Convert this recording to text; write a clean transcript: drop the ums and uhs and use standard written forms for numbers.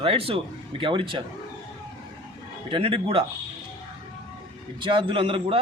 Rights మీకు ఎవరిచ్చారు? వీటన్నిటికి కూడా విద్యార్థులందరూ కూడా.